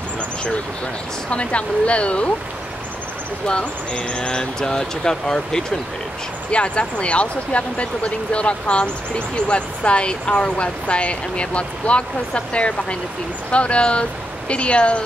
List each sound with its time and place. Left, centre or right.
1.3 s speech: left
3.4 s speech: centre